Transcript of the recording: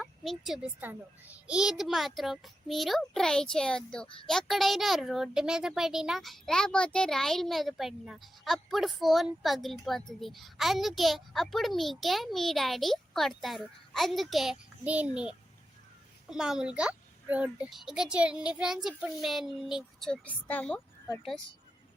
మీకు చూపిస్తాను. ఇది మాత్రం మీరు ట్రై చేయొద్దు. ఎక్కడైనా రోడ్డు మీద పడినా లేకపోతే రాయిల మీద పడినా అప్పుడు ఫోన్ పగిలిపోతుంది. అందుకే అప్పుడు మీకే మీ డాడీ కొడతారు. అందుకే దీన్ని మామూలుగా రోడ్డు. ఇక చూడండి ఫ్రెండ్స్, ఇప్పుడు మేము నీకు చూపిస్తాము ఫొటోస్.